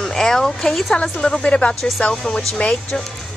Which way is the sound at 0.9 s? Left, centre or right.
Centre.